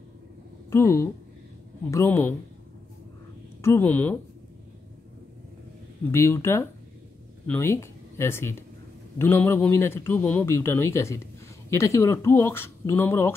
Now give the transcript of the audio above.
2 bromo butanoic acid. 2 নম্বর bromine আছে, 2 bromo butanoic acid. এটা কি হলো? 2 অক্স, 2 নম্বর অক্স।